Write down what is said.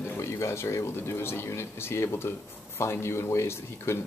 What you guys are able to do as a unit, is he able to find you in ways that he couldn't?